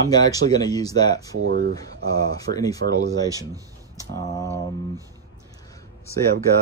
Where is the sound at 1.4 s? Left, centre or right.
Right.